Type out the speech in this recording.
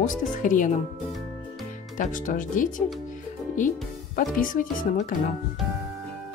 С хреном. Так что ждите и подписывайтесь на мой канал.